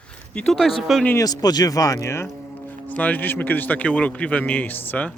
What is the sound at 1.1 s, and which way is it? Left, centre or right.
Speech, left.